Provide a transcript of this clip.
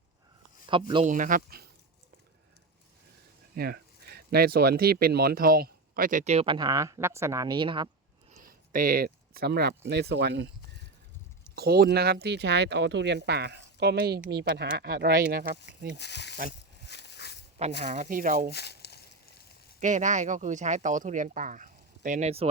ท็อปลงนะครับ เนี่ย ในส่วนที่เป็นหมอนทองก็จะเจอปัญหาลักษณะนี้นะครับ แต่สำหรับในส่วน โคนนะครับที่ใช้ตอทุเรียนป่าก็ไม่มีปัญหาอะไรนะครับ นี่ ปัญหาที่เรา แก้ได้ก็คือใช้ตอทุเรียนป่า แต่ในส่วน